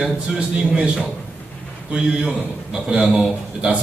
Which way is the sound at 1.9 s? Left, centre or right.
Centre.